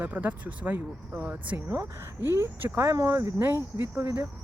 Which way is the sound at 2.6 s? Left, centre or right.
Right.